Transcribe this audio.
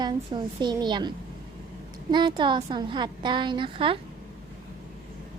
ศูนย์สี่เหลี่ยม หน้าจอสัมผัสได้นะคะ